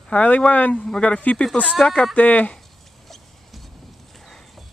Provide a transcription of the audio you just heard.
Harley one, we've got a few people stuck up there.